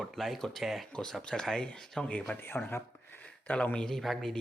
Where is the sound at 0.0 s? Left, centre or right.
Centre.